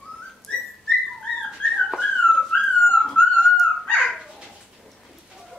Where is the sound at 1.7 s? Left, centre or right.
Centre.